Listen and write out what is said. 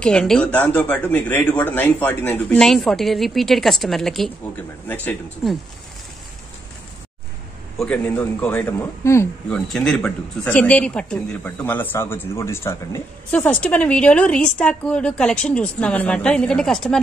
Okay అండి. దాంతో పాటు మీకు రేట్ కూడా 949 rupees. 940 repeated కస్టమర్లకి. Okay madam, next item. Okay అండి, ఇంకొక ఐటమ్ ఇదిగోండి, చందేరి పట్టు చూసారా? చందేరి పట్టు. చందేరి పట్టు మళ్ళీ స్టాక్ వచ్చింది, కూడా స్టాక్ అండి. సో ఫస్ట్ మన వీడియోలో రీస్టాక్ కలెక్షన్ చూస్తున్నాం అనమాట, ఎందుకంటే కస్టమర్.